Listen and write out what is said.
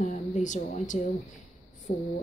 These are ideal for